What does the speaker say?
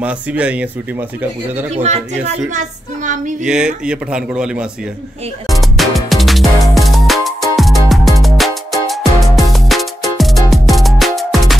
मासी भी आई है, स्वीटी मासी का पूछा था ना कौन सा ये मामी भी ये पठानकोट वाली मासी है।